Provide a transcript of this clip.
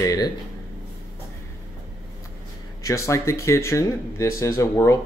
Just like the kitchen, this is a